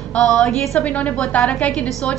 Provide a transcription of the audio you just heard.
ये सब इन्होंने बता रखा है कि रिसर्च।